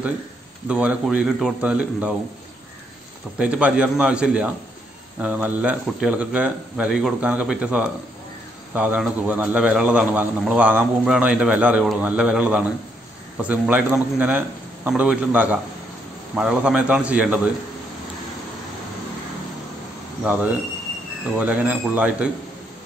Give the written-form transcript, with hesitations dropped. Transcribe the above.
ഇതുപോലെ കുഴിയിലിട്ട് കൊടുത്താൽ ഉണ്ടാവും. പ്രത്യേകിച്ച് പരിചരണം ആവശ്യമില്ല. നല്ല കുട്ടികൾക്കൊക്കെ വിലക്കി കൊടുക്കാനൊക്കെ പറ്റിയ സാധാരണ കൂവ നല്ല വില ഉള്ളതാണ്. നമ്മൾ വാങ്ങാൻ പോകുമ്പോഴാണ് അതിന്റെ വില അറിയുള്ളൂ. നല്ല വില ഉള്ളതാണ്. അപ്പോൾ സിമ്പിളായിട്ട് നമുക്കിങ്ങനെ നമ്മുടെ വീട്ടിലുണ്ടാക്കാം. മഴയുള്ള സമയത്താണ് ചെയ്യേണ്ടത്. അത് ഇതുപോലെ ഇങ്ങനെ ഫുള്ളായിട്ട്.